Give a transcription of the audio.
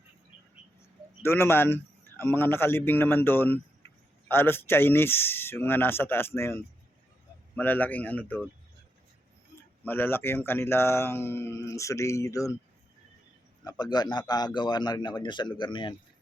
Doon naman, ang mga nakalibing naman doon, halos Chinese, yung mga nasa taas na yun. Malalaking ano doon. Malalaki yung kanilang mausoleo doon. Nakagawa na rin ako dyan sa lugar na yan.